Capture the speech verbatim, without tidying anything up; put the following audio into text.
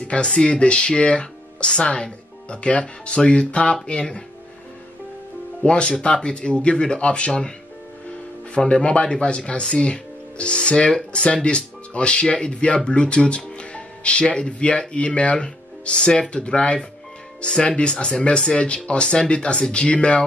You can see the share sign. Okay, so you tap in. Once you tap it, it will give you the option from the mobile device. You can see save, send this or share it via Bluetooth, share it via email, save to drive, send this as a message, or send it as a Gmail.